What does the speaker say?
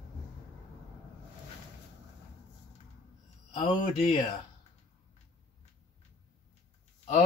Oh dear.